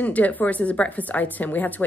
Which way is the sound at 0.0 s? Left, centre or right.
Left.